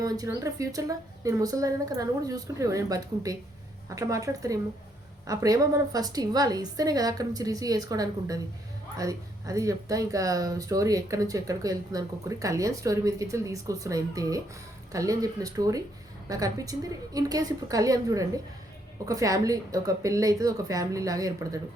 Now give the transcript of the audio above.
మంచిగా ఉంటారు ఫ్యూచర్లో నేను ముసలిదానైనాక నన్ను కూడా చూసుకుంటారేమో నేను బతుకుంటే, అట్లా మాట్లాడతారేమో. ఆ ప్రేమ మనం ఫస్ట్ ఇవ్వాలి, ఇస్తేనే కదా అక్కడి నుంచి రిసీవ్ చేసుకోవడానికి ఉంటుంది. అది అది చెప్తా. ఇంకా స్టోరీ ఎక్కడి నుంచి ఎక్కడికో వెళ్తుంది అనుకోకరి, కళ్యాణ్ స్టోరీ మీదకి తీసుకొస్తున్నా ఇంతే. కళ్యాణ్ చెప్పిన స్టోరీ నాకు అనిపించింది. ఇన్ కేస్ ఇప్పుడు కళ్యాణ్ చూడండి, ఒక ఫ్యామిలీ, ఒక పెళ్ళి అవుతుంది, ఒక ఫ్యామిలీ లాగా ఏర్పడతాడు.